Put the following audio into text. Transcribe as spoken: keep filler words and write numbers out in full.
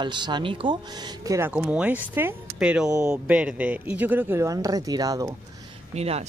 Balsámico, que era como este, pero verde. Y yo creo que lo han retirado. Mirad.